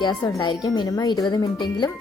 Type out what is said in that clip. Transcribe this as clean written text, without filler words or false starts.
വ്യത്യാസം ഉണ്ടായിരിക്കും. മിനിമം 20 മിനിറ്റെങ്കിലും.